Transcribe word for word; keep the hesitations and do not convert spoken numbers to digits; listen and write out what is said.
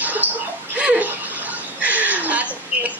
Ah, sige.